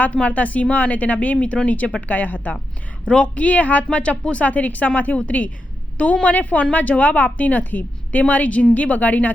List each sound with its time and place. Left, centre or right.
0.1 s a woman's voice: left
3.1 s a woman's voice: left
3.4 s a woman's voice: left
8.3 s a woman's voice: left